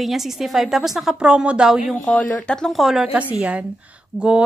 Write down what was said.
Niya 65. Tapos naka-promo daw yung color. Tatlong color kasi yan. Gold.